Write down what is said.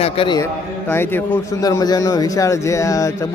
કરીએ તો અહીંથી ખૂબ સુંદર મજાનો વિશાળ જે આ.